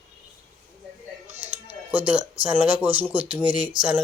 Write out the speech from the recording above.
కొద్దిగా సన్నగా కోసిన కొత్తిమీర, సన్నగా.